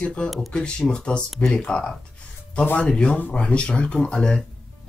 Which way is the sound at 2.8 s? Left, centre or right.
Centre.